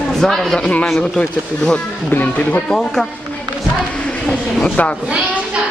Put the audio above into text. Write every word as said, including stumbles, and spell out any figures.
Зараз в мене готується підго... Блін, підготовка. Отак от.